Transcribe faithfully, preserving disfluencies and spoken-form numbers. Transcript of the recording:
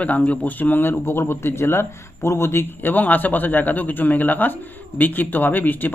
গাঙ্গেয় পশ্চিমবঙ্গের উপকূলবর্তী জেলার পূর্ব দিক এবং আশেপাশের জায়গাতেও কিছু মেঘলা আকাশ, বিক্ষিপ্তভাবে বৃষ্টি।